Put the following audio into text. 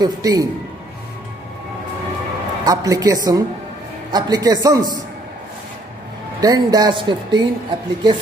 15 applications, 10-15 application.